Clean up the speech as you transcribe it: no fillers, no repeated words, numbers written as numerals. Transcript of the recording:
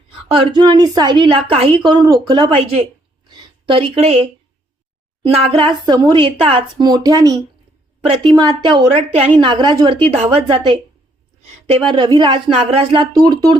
अर्जुन आणि सायलीला काही करून रोखलं पाहिजे. तर इकडे नागराज समोर येताच मोठ्यानी प्रतिमा आत्या ओरडते आणि नागराजवरती धावत जाते. तेव्हा रविराज नागराजला तूड तूड.